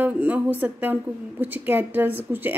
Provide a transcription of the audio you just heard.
हो सकता है उनको कुछ कैटल्स, कुछ।